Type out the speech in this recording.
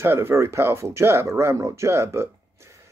Had a very powerful jab, a ramrod jab, but